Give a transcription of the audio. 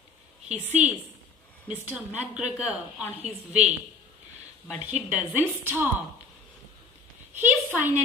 He sees Mr. McGregor on his way, but he doesn't stop. He finally